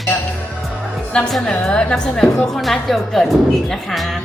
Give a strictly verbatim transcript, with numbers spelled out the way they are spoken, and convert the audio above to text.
นำเสนอนำเสนอ coconut โยเกิร์ตอีกนะคะ